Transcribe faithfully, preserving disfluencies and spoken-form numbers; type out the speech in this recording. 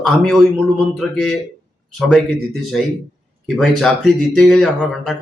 আমি ওই মূলমন্ত্রকে সবাইকে দিতে চাই কি ভাই, চাকরি দিতে গেলে আঠারো ঘন্টা।